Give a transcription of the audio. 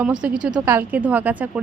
সমস্ত কিছু তো কালকে ধোয়া কাচা করে।